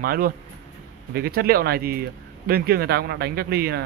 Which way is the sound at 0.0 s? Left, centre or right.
Right.